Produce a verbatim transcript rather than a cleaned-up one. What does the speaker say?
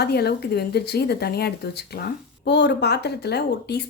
பாதி அளவுக்கு இது வெந்துருச்சு. இதை தனியாக எடுத்து வச்சுக்கலாம். இப்போது ஒரு பாத்திரத்தில் ஒரு டீ.